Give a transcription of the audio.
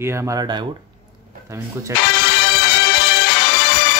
ये है हमारा डायोड, तो हम इनको चेक।